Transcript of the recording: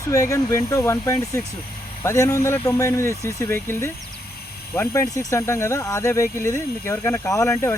Wagon Vento 1.6, 1598 CC వెహికల్ది. 1.6 అంటాం కదా, అదే వెహికల్ ఇది. మీకు ఎవరికైనా కావాలంటే.